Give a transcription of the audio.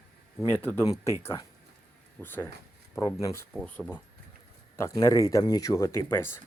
Методом тика. Усе пробним способом. Так, не рий там нічого, ти пес.